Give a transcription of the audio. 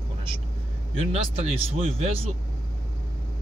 Nešto. I oni nastavljaju svoju vezu.